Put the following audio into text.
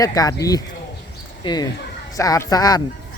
ยากาศดี สะอาดสะอ้าน